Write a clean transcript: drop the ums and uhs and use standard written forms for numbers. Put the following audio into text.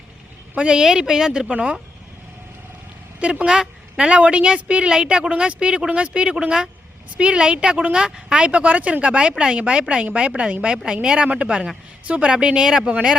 கொஞ்சம் ஏறி போய் தான் திருப்பணும். திருப்புங்க, நல்லா ஓடிங்க. ஸ்பீடு லைட்டாக கொடுங்க, ஸ்பீடு கொடுங்க, ஸ்பீடு கொடுங்க, ஸ்பீடு லைட்டாக கொடுங்க. இப்போ குறைச்சிருங்கக்கா. பயப்படாதீங்க, பயப்படாதீங்க, பயப்படாதீங்க, பயப்படாதீங்க. நேராக மட்டும் பாருங்கள். சூப்பர். அப்படியே நேராக போங்க, நேராக.